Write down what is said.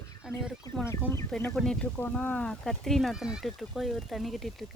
அனைவருக்கும் வணக்கம். இப்போ என்ன பண்ணிகிட்ருக்கோன்னா, கத்திரி நாற்று நட்டுட்ருக்கோம். இவர் தண்ணி கட்டிகிட்ருக்காரு.